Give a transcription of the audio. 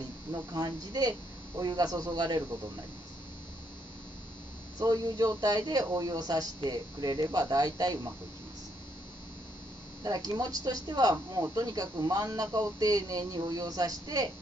の感じでお湯が注がれることになります。そういう状態でお湯を差してくれれば大体うまくいきます。だから気持ちとしてはもうとにかく真ん中を丁寧にお湯を差して。